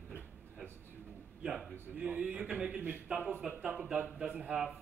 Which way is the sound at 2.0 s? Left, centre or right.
Right.